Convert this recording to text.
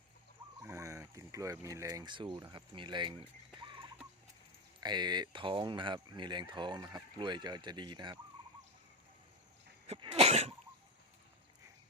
กินกล้วยมีแรงสู้นะครับ มีแรง ไอ้ท้องนะครับ มีแรงท้องนะครับ กล้วยจะดีนะครับ